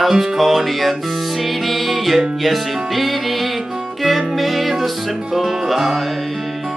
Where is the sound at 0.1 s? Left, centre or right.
Centre.